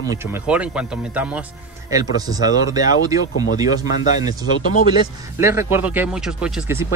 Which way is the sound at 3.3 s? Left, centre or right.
Left.